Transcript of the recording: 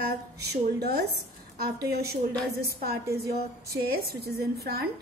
Have shoulders. After your shoulders, this part is your chest, which is in front.